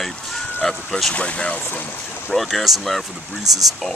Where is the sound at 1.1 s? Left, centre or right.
Left.